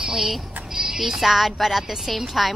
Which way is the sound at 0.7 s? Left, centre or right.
Right.